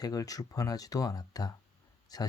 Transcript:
책을 출판하지도 않았다.